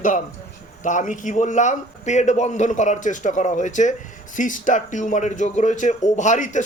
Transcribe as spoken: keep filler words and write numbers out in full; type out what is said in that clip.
ধাম। তা আমি কি বললাম, পেট বন্ধন করার চেষ্টা করা হয়েছে, সিস্টার টিউমারের যোগ রয়েছে, ওভারিতে।